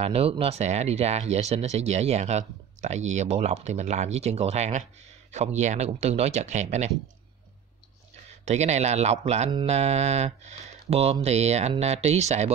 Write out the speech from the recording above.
Nước nó sẽ đi ra vệ sinh nó sẽ dễ dàng hơn. Tại vì bộ lọc thì mình làm dưới chân cầu thang á, không gian nó cũng tương đối chật hẹp anh em. Thì cái này là lọc là anh bơm thì anh Trí xài.